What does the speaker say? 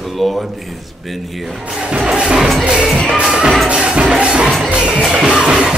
The Lord has been here.